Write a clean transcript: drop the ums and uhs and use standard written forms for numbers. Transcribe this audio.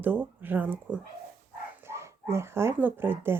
До ранку. Нехай воно пройде.